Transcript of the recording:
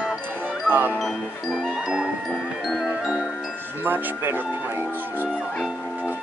Much better playing sousaphone.